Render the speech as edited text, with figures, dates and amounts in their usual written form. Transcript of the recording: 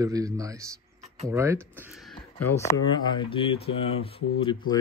Really nice. All right. Also, I did full replay.